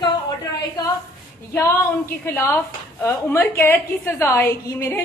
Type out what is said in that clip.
का ऑर्डर आएगा या उनके खिलाफ उम्र कैद की सजा आएगी। मेरे।